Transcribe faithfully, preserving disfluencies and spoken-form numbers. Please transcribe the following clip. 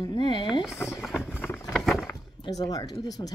And this is a large. Ooh, this one's